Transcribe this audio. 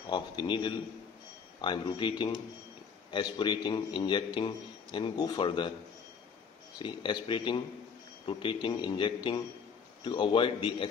Of the needle, I am rotating, aspirating, injecting and go further. See, aspirating, rotating, injecting to avoid the